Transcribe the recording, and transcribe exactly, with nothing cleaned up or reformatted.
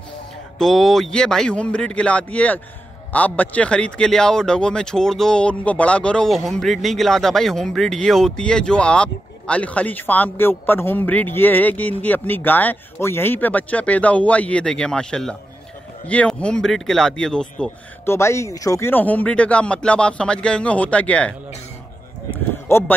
तो ये भाई होम ब्रीड कहलाती है। आप बच्चे ख़रीद के ले आओ, डगों में छोड़ दो और उनको बड़ा करो, वो होम ब्रीड नहीं कहलाता भाई। होम ब्रीड ये होती है जो आप अल खलीज फार्म के ऊपर होम ब्रीड ये है कि इनकी अपनी गाय और यहीं पे बच्चा पैदा हुआ। ये देखें माशाल्लाह, ये होम ब्रीड कहलाती है दोस्तों। तो भाई शौकीनों, होम ब्रीड का मतलब आप समझ गए होंगे होता क्या है। और।